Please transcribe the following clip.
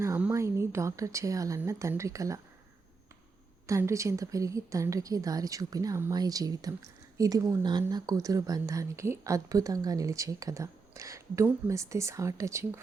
అమ్మాయిని డాక్టర్ చేయాలన్న తండ్రి కల. తండ్రి చెంత పెరిగి తండ్రికే దారి చూపిన అమ్మాయి జీవితం. ఇది ఓ నాన్న కూతురు బంధానికి అద్భుతంగా నిలిచే కథ. Don't miss this heart touching.